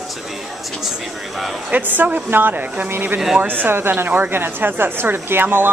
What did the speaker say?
To be very loud. It's so hypnotic. I mean, even more so than an organ. It has that sort of gamelan.